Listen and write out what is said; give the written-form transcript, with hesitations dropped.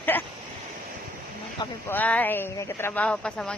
Kami po ay nagtatrabaho pa sa mga.